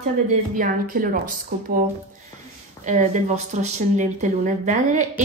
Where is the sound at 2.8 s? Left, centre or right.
Right.